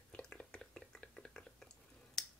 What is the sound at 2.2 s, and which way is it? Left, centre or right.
Finger snapping, centre.